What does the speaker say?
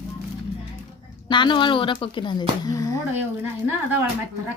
ನಾನು ಒಳ್ಳೆ ಊರಕ್ಕೆ ಹೋಗ್ತೀನಿ ಅಂದಿದ್ದೆ. ನೀವು ನೋಡು, ಇವಾಗ ಇನ್ನ ಅದಾವಳ ಮತ್ತೆ.